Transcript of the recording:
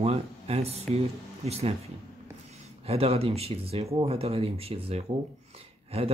Moins 1 sur plus l'infini. هذا غادي يمشي ل zéro، هذا غادي يمشي ل zéro، هذا.